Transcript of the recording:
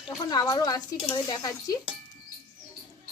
তখন আবারও আসছি, তোমাদের দেখাচ্ছি।